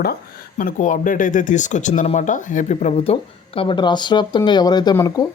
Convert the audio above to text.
కూడా మనకు అప్డేట్ అయితే తీసుకొచ్చిందనమాట ఏపీ ప్రభుత్వం. కాబట్టి రాష్ట్ర వ్యాప్తంగా ఎవరైతే మనకు